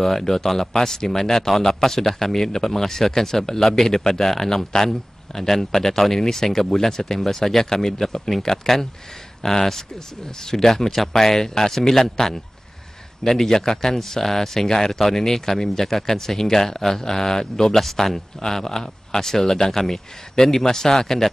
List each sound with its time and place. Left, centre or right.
0.0 s a man's voice: centre
17.7 s a man's voice: centre